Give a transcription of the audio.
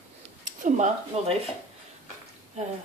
ثم نضيف.